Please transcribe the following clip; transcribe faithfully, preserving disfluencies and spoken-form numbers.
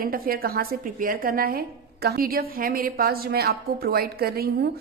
Current affair कहाँ से prepare करना है, कहाँ P D F है मेरे पास जो मैं आपको प्रोवाइड कर रही हूँ।